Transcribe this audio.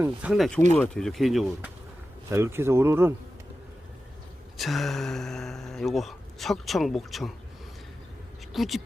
상당히 좋은 것 같아요, 저 개인적으로. 자, 이렇게 해서 오늘은 자, 요거 석청, 목청. 꾸지.